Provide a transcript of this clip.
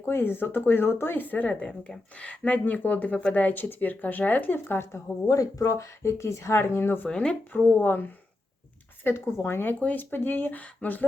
Такої золотої серединки. На дні колоди випадає четвірка жезлів. Карта говорить про якісь гарні новини, про святкування якоїсь події, можливо,